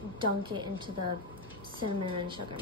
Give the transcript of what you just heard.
Dunk it into the cinnamon and sugar.